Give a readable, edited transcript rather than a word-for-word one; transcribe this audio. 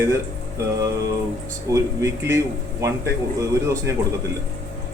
ഇത് weekly one time, ഒരു ദിവസം ഞാൻ കൊടുക്കത്തില്ല.